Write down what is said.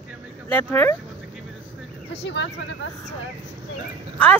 Let her? Because she wants one of us to Ah,